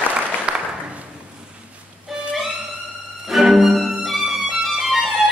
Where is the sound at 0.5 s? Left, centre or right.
Right.